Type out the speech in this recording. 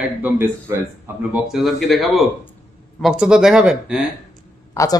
একদম best price. আপনার box charger কি দেখাবো? বক্স চার্জার দেখাবেন? হ্যাঁ। আচ্ছা।